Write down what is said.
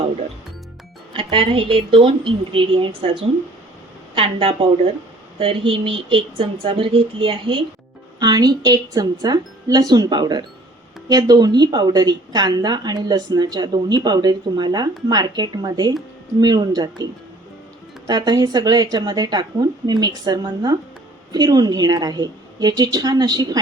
Powder. आता राहिले दोन इन्ग्रेडियंट्स अजून. कांदा पावडर, तर ही मी 1 चमचाभर घेतली आहे आणि 1 चमचा लसूण पावडर. या दोन्ही पावडरी, कांदा आणि लसणाच्या दोन्ही पावडरी तुम्हाला मार्केटमध्ये मिळून जातील. तर आता हे सगळं याच्यामध्ये टाकून मी मिक्सरमधनं फिरवून घेणार आहे. याची छान अशी.